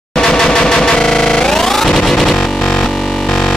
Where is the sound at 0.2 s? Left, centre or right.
Centre.